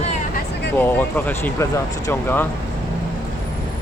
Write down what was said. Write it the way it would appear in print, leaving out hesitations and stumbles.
Bo trochę się impreza przeciąga.